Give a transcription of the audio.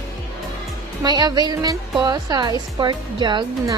May availment po sa Sport Jog na.